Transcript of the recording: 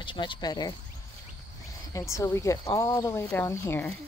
Much, much better until we get all the way down here.